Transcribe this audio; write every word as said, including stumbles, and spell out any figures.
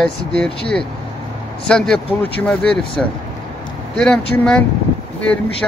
Rəisi deyir ki, sən deyə pulu kimə veribsən? Deyirəm ki, mən vermişəm.